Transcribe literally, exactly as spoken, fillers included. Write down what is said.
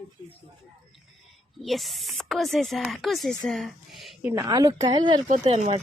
Yes, కోసేసా కోసేసా. ఈ నాలుగు కాయలు సరిపోతాయి అన్నమాట.